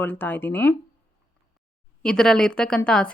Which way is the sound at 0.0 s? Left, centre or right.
Centre.